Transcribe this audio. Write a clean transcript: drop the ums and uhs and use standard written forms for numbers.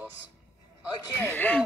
Okay, well.